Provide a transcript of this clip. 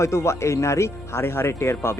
হয়তোবা এই নারী হাড়ে হাড়ে টের পাবে।